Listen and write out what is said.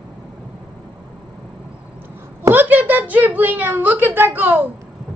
Look at that dribbling and look at that goal.